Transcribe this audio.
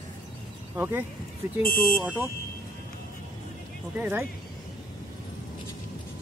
Okay, switching to auto. Okay, right.